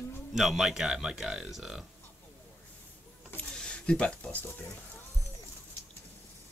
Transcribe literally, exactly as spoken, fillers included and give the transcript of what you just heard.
No, Mike Guy. Mike Guy is uh. He about to bust up in.